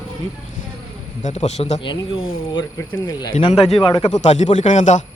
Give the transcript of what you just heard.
എന്താ എന്റെ പ്രശ്നം എന്താ? എനിക്ക് ഒരു പ്രശ്നമില്ല. പിന്നെന്താ ജി അവിടെയൊക്കെ തല്ലി പൊളിക്കണ എന്താ?